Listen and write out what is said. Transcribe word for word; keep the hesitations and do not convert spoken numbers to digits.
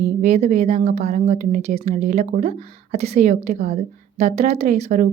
వేద వేదాంగ పారంగతుణ్ణి చేసిన లీల కూడా అతిశయోక్తి కాదు. దత్తాత్రేయ స్వరూప.